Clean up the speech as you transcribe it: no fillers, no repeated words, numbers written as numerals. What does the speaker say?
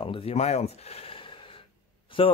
On lithium ions. So